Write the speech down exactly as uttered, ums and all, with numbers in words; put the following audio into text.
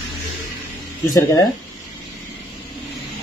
చూసారు కదా.